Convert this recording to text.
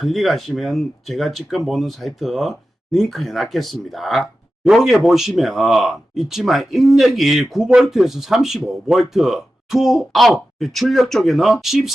클릭하시면 제가 지금 보는 사이트 링크 해놨겠습니다. 여기에 보시면 있지만 입력이 9V에서 35V, to out 출력 쪽에는